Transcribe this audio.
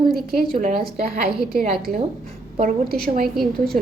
দিকে চুলার আঁচটা হাই হিটে রাখলেও পরবর্তী সময় কিন্তু।